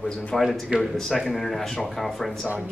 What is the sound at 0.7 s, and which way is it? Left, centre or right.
Speech, centre.